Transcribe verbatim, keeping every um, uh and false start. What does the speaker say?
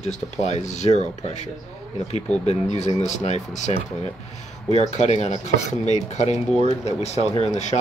Just apply zero pressure. You know, people have been using this knife and sampling it. We are cutting on a custom-made cutting board that we sell here in the shop.